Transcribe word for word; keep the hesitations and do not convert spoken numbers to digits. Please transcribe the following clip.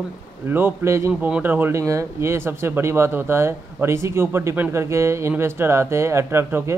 लो pledging promoter holding है, ये सबसे बड़ी बात होता है और इसी के ऊपर डिपेंड करके इन्वेस्टर आते हैं अट्रैक्ट होके।